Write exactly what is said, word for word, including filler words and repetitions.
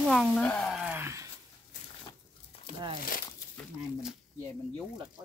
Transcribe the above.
Ngon nữa. Đây, bữa nay mình về mình vú là có.